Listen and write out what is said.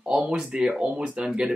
Almost there, almost done. Get it.